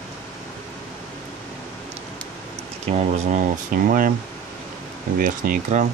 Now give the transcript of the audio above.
Таким образом мы его снимаем. Верхний экран.